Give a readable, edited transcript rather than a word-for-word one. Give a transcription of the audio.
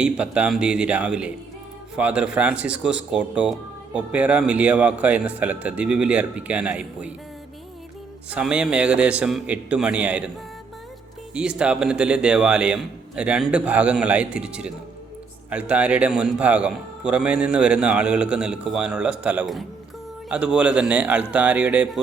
May 10-ാം തീയതി രാവിലെ father Francisco Scotto Opera മിലിയവാക്ക എന്ന സ്ഥലത്ത് ദിവ്യബലി അർപ്പിക്കാനായി പോയി. സമയം ഏകദേശം 8 മണിയായിരുന്നു. ഈ സ്ഥാപനത്തിലെ ദേവാലയം രണ്ട് ഭാഗങ്ങളായി തിരിച്ചിരുന്നു. അൾത്താരയുടെ മുൻഭാഗം പുറമേ നിന്ന് വരുന്ന ആളുകൾക്ക് നിൽക്കുവാനുള്ള സ്ഥലവും അതുപോലെ തന്നെ അൾത്താരയുടെ